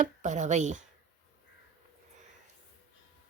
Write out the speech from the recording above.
பறவை.